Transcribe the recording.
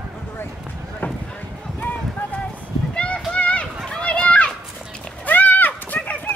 Go to the right. To the right. To the right. Yeah, bye guys. Go this way! Oh my god! Ah!